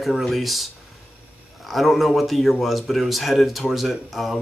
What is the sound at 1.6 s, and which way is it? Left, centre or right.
Speech, centre.